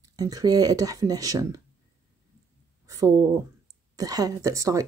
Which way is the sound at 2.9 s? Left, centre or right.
Centre.